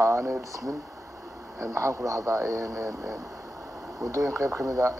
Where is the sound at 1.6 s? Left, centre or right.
Right.